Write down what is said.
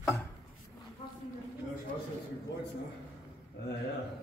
Ja, schaust du zum Kreuz, ne? Ja, ja.